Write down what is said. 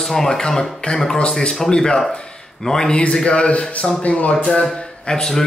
Time I came across this probably about 9 years ago, something like that. Absolutely.